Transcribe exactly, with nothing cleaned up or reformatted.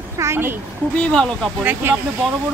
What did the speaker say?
মানে খুবই ভালো কাপড়, এগুলো আপনি বড় বড়।